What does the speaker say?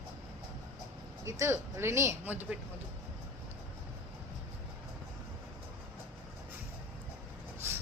గీతు లిని ముద్దు పెట్టు, ముద్దు.